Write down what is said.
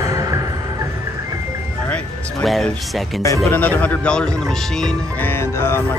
All right, it's 12 seconds I put another $100 in the machine, and on my